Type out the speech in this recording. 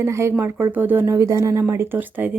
ಹೇಗೆ ಮಾಡ್ಕೊಳ್ಬೋದು ಅನ್ನೋ ವಿಧಾನನ ಮಾಡಿ ತೋರಿಸ್ತಾ ಇದ್ದೀನಿ.